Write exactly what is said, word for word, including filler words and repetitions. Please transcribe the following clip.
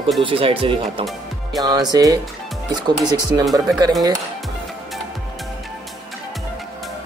आपको दूसरी साइड से दिखाता हूँ। यहाँ से इसको भी सिक्सटी नंबर पे करेंगे।